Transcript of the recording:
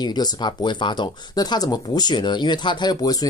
于60%不会发动。那它怎么补血呢？因为它又不会出现。